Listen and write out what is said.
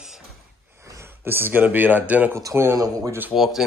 This is going to be an identical twin of what we just walked in.